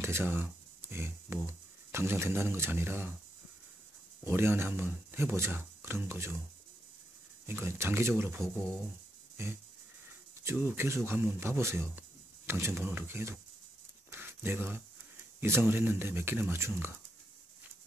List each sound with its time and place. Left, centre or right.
0.0 s a sound: centre
1.9 s speech: centre
4.2 s speech: centre
7.4 s speech: centre
9.4 s music: centre
10.4 s speech: centre
14.1 s a sound: centre
15.4 s speech: centre